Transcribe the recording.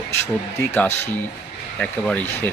সর্দি কাশি একেবারেই সেরে।